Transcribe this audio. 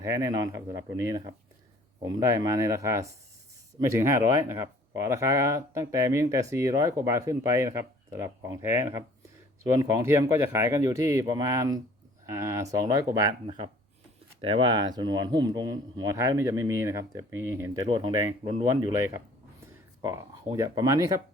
แท้แน่นอนครับสำหรับตัวนี้นะครับ ผมได้มาในราคา ไม่ถึง 500นะครับก็ราคาตั้งแต่มีตั้งแต่ 400 กว่าบาทขึ้นไปนะครับสำหรับของแท้นะครับ ส่วนของเทียมก็จะขายกันอยู่ที่ประมาณ200 กว่าบาทนะครับ แต่ว่าส่วนหุ้มตรงหัวท้ายนี่จะไม่มีนะครับ จะมีเห็นแต่ลวดทองแดงล้วนๆอยู่เลยครับ ก็คงจะประมาณนี้ครับ